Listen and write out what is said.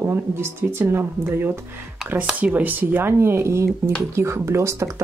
Он действительно дает красивое сияние и никаких блесток.